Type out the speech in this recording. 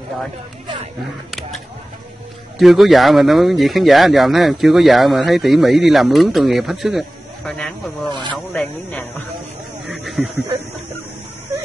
Rồi. Chưa có vợ mà nó vị khán giả anh dòm thấy chưa có vợ mà thấy tỉ mỉ đi làm mướn tội nghiệp hết sức. Phơi nắng phơi mưa mà không có đen miếng nào.